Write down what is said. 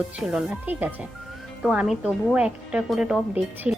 হচ্ছিল না, ঠিক আছে। তো আমি তবুও একটা করে টপ দেখছিলাম।